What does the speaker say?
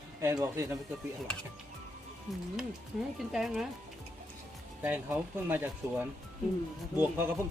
แอนบอกสิน้ำพริกกะปิอร่อย อืมกินแตงนะ แตงเขาเพิ่งมาจากสวน บวกเขาก็เพิ่ง